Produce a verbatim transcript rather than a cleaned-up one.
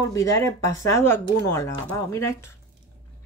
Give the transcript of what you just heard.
Olvidar el pasado alguno. Alabado. Mira esto.